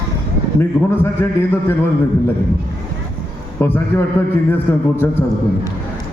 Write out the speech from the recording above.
మీ గోనె సంచి అంటే ఏందో తెలియదు మీ పిల్లకి. ఓ సంచి పట్టుకొని కింద వేసుకొని కూర్చొని చదువుకుంది.